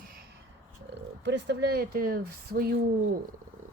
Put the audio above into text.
Переставляєте в свою.